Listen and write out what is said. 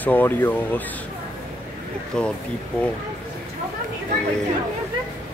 Accesorios de todo tipo.